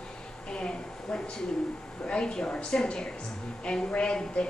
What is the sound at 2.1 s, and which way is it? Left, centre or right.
A woman's voice, centre.